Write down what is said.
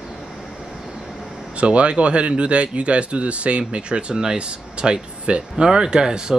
So while I go ahead and do that, you guys do the same. Make sure it's a nice tight fit. Alright guys, so